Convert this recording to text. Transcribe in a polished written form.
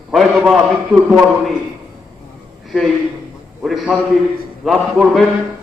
হয়তোবা মৃত্যুর পর উনি শান্তি লাভ করবেন।